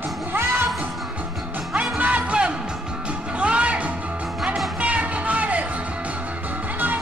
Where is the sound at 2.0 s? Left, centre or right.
Centre.